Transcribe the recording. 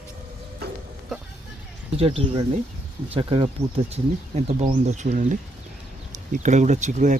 చెట్టు చూడండి, చక్కగా పూత వచ్చింది, ఎంత బాగుందో చూడండి. ఇక్కడ కూడా చిక్కుడు.